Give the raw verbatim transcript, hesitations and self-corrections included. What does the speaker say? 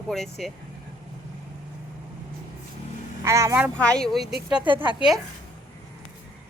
করেছে। আর আমার ভাই ওই দিকটাতে থাকে।